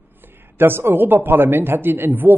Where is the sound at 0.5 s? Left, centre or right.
Right.